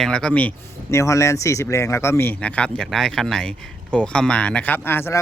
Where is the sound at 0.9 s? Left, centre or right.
Left.